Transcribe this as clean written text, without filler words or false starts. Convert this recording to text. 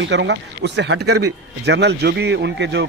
करूंगा। उससे हटकर भी जर्नल जो भी उनके जो।